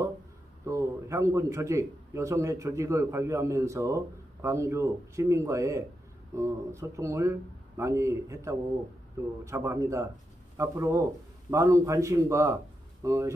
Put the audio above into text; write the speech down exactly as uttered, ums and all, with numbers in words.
또 향군 조직, 여성의 조직을 관리하면서 광주 시민과의 어, 소통을 많이 했다고 또 자부합니다. 앞으로 많은 관심과 어,